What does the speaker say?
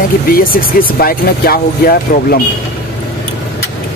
कि BS6 की इस बाइक में क्या हो गया है प्रॉब्लम।